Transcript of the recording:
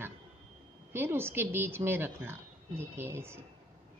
फिर उसके बीच में रखना। देखिए ऐसे।